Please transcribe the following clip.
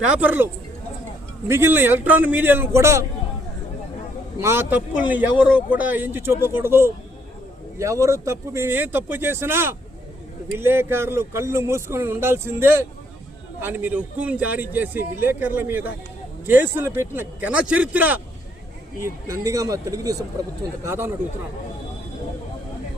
పేపర్లు, మిగిలిన ఎలక్ట్రానిక్ మీడియాలను కూడా మా తప్పుల్ని ఎవరో కూడా ఎంచి చూపకూడదు. ఎవరు తప్పు, మేమేం తప్పు చేసినా విలేకరులు కళ్ళు మూసుకొని ఉండాల్సిందే అని మీరు హుకుం జారీ చేసి విలేకరుల మీద కేసులు పెట్టిన ఘన చరిత్ర ఈ నందిగామ తెలుగుదేశం ప్రభుత్వం కాదా అని అడుగుతున్నాను.